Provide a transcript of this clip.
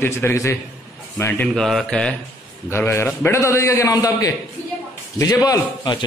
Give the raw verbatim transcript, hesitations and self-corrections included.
अच्छी तरीके से मेंटेन करा रखा है घर वगैरह। बेटा दादाजी का क्या नाम था आपके? विजयपाल। अच्छा।